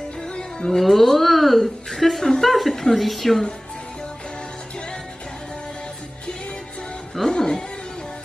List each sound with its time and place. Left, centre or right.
0.7 s a woman's voice: centre
7.2 s cat: left